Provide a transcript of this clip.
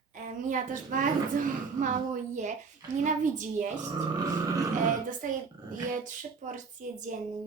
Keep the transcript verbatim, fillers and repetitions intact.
E, Mija też bardzo mało je, nienawidzi jeść. E, Dostaje je trzy porcje dziennie.